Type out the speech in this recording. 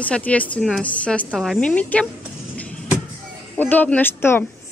Соответственно, со стола Мимики. Удобно, что